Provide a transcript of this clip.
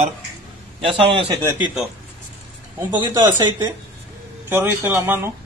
Ya saben el secretito. Un poquito de aceite, chorrito en la mano.